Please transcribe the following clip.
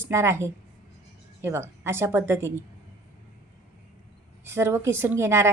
आहे. हे बघा, अशा पद्धतीने सर्व किसून घेणार आहे.